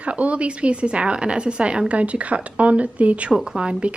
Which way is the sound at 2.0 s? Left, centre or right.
Right.